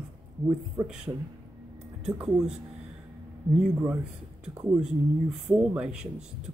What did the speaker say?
with friction to cause new growth, to cause new formations, to